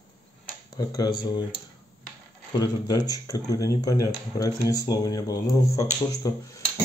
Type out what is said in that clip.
Показывает. То ли это датчик какой-то, непонятно. Про это ни слова не было. Но факт то, что